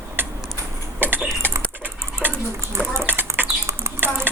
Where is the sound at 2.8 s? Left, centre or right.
Centre.